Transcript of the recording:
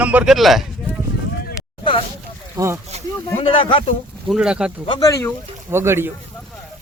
Number કેટલા? હા. ભૂંદડા ખાતું. કુંડળા ખાતું. વગડિયું. વગડિયું.